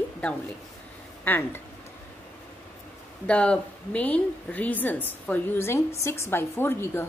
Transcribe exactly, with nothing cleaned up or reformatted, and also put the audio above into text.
downlink. And the main reasons for using six by four gigahertz.